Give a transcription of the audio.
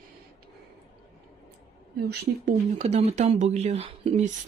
Я уж не помню, когда мы там были. Месяц.